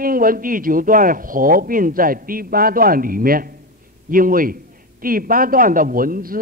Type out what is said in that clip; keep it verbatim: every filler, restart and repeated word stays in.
经文第九段合并在第八段里面，因为第八段的文字。